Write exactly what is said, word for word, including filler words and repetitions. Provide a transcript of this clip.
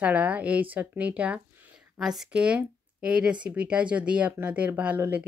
ছাড়া এই চাটনিটা। আজকে এই রেসিপিটা যদি আপনাদের ভালো লেগে।